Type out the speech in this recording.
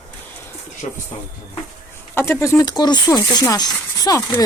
Що поставити треба? А ти візьми таку росунь, то ж наш. Все, диви.